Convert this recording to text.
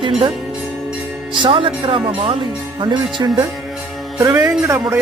சாலக்கிராம மாலை அணிவிச்சுண்டு திருவேங்கடமுடைய.